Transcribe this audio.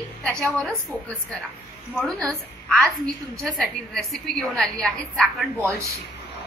त्याच्यावरच फोकस करा. म्हणूनच आज मी तुमच्यासाठी रेसिपी घेऊन आली आहे चाकण बॉल्सची.